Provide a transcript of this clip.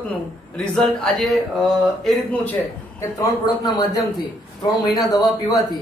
Result આજે એ રીતનું છે કે ત્રણ પ્રોડક્ટના માધ્યમથી 3 મહિના દવા પીવાથી.